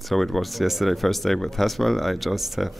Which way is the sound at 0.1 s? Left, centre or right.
Centre.